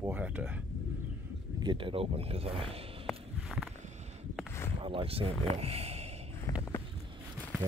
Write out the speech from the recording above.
We'll have to get that open because I like seeing them.